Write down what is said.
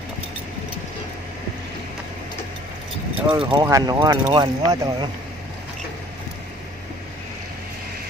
Ôi, hổ hành, hổ hành, hổ hành quá trời luôn.